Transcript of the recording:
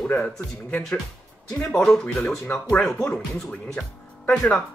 留着自己明天吃。今天保守主义的流行呢，固然有多种因素的影响，但是呢，